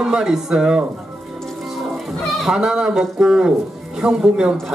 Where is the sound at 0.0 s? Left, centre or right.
Centre.